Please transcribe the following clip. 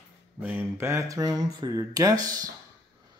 Main bathroom for your guests.